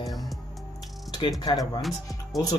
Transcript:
trade caravans also.